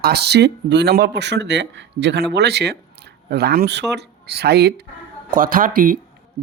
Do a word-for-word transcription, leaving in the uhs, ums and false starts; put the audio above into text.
আসছি দুই নম্বর প্রশ্নটিতে, যেখানে বলেছে রামসর সাইট কথাটি।